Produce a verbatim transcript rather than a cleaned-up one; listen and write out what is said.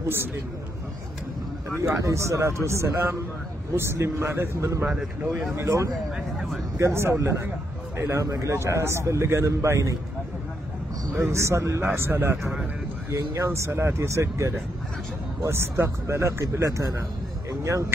ሙስሊም ነቢዩ ዓለይሂ ሰላቱ ወሰላም ሙስሊም ማለት ምን ማለት ነው የሚለውን ገልጸውልናል። ሌላ መግለጫ አያስፈልገንም ባይ ነኝ። መን ሰላ ሰላተና የእኛን ሰላት የሰገደ፣ ወስተቅበለ ቂብለተና የእኛን።